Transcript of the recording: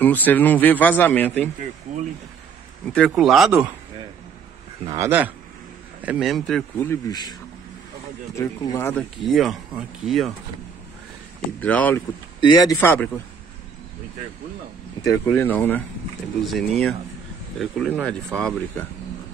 Você não vê vazamento, hein? Intercooler. Interculado? É. Nada. É mesmo intercooler, bicho. Interculado aqui, ó. Aqui, ó. Hidráulico. E é de fábrica? O intercooler não. Intercooler não, né? Tem buzininha. Intercooler não é de fábrica.